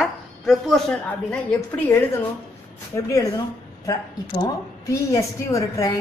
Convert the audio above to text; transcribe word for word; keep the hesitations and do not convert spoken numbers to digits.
Proportional அப்படின்னா எப்படி எழுதணும்? எப்படி எழுதணும்? இப்போ பிஎஸ்டி ஒரு ட்ரையாங்கிள்.